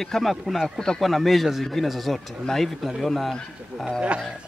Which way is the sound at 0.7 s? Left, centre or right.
Centre.